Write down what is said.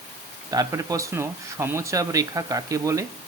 তারপরে প্রশ্ন, সমচাপ রেখা কাকে বলে?